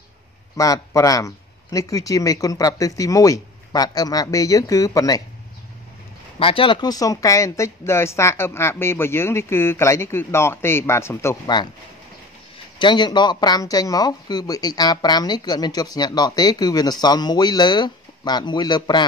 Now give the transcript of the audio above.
បាទ5នេះគឺជាមេគុណប្រាប់ទិសទី1បាទ MAB យើងគឺប៉ុណ្ណេះបាទចាលោកគ្រូសូមកែបន្តិចដោយសារ MAB របស់យើងនេះគឺកន្លែងនេះគឺដកទេបាទសំទោសបាទអញ្ចឹងយើងដក5ចេញមកគឺបើ XA5 នេះគឺអត់មានជាប់សញ្ញាដកទេគឺវានៅសល់1លើបាទ1លើ5។